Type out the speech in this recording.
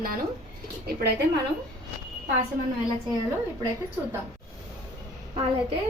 ఇప్పుడైతే మనం పాయసం ఎలా చేయాలో ఇప్పుడైతే చూద్దాం. పాలైతే